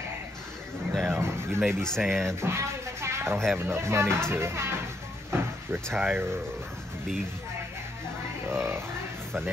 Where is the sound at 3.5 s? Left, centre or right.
Right.